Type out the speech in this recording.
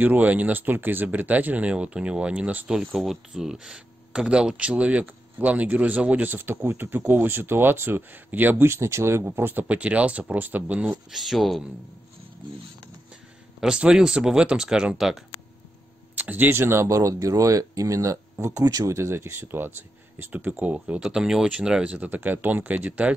Герои, они настолько изобретательные вот у него, они настолько вот, когда вот человек, главный герой, заводится в такую тупиковую ситуацию, где обычный человек бы просто потерялся, просто бы, ну, все, растворился бы в этом, скажем так. Здесь же, наоборот, герои именно выкручивают из этих ситуаций, из тупиковых. И вот это мне очень нравится, это такая тонкая деталь.